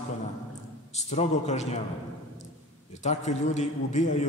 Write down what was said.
Strogo kažnjavanje. Jer takvi ljudi ubijaju.